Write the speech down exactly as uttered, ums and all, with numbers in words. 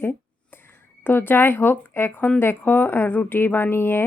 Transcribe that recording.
তো যাই হোক, এখন দেখো রুটি বানিয়ে।